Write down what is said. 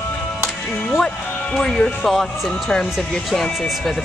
What were your thoughts in terms of your chances for the